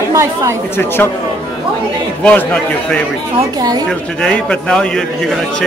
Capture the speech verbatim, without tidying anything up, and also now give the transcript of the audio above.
My favorite. It's a chocolate. It was not your favorite Okay. till today, but now you're, you're going to change.